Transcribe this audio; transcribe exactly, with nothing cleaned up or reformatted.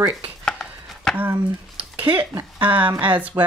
Brick um, kit um, as well.